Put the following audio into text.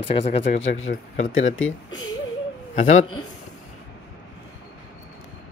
करती रहती है। हंसा मत।